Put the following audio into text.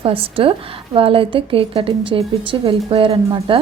First వాళ్ళైతే cake cutting చేయించి వెళ్ళిపోయారనమాట.